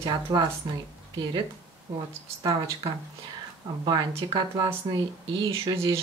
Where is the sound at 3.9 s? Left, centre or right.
Centre.